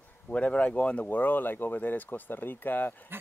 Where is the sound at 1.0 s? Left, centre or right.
Left.